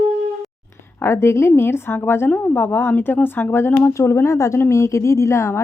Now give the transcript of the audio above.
আর দেখলে মেয়ের শাঁখ বাজানো, বাবা আমি তো এখন শাঁখ বাজানো আমার চলবে না, তার জন্য মেয়েকে দিয়ে দিলাম। আর